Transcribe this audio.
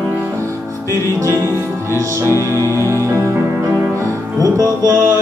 Впереди лежит. Уповай.